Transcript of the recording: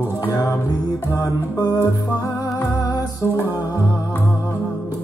กยามนี้พลันเปิดฟ้าสว่าง